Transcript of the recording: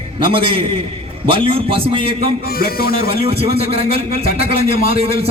நமது வள்ளியூர் பசுமை இயக்கம், பிளட் டோனர் வள்ளியூர் சிவந்த கரங்கள், சட்டக்களஞ்சிய மாத இதழ்.